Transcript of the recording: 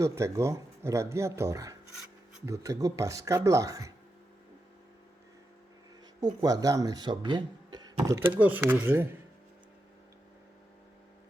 Do tego radiatora, do tego paska blachy. Układamy sobie. Do tego służy.